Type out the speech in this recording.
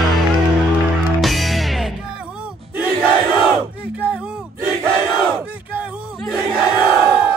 DK who? DK who? DK who? DK who? DK who? DK who?